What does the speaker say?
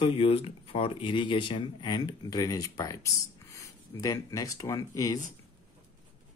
Used for irrigation and drainage pipes. Then next one is